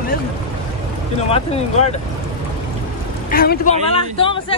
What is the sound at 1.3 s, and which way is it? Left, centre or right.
Speech, centre.